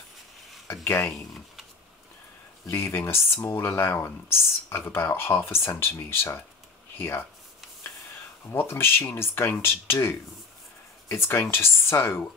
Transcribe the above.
again, leaving a small allowance of about half a centimetre here. And what the machine is going to do, it's going to sew.